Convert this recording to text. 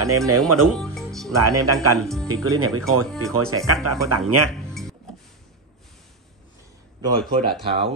Anh em nếu mà đúng là anh em đang cần thì cứ liên hệ với Khôi, thì Khôi sẽ cắt ra Khôi tặng nha. Rồi Khôi đã tháo.